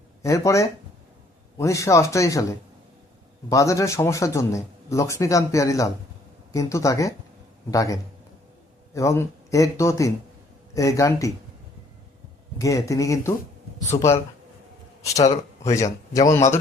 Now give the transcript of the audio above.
এরপরে 1988 সালে বাজেটের সমস্যার জন্যে লক্ষ্মীকান্ত প্যারীলাল কিন্তু তাকে ডাকেন এবং 1 2 3 এই গানটি গেয়ে তিনি কিন্তু সুপার স্টার হয়ে যান। যেমন মাধুরী।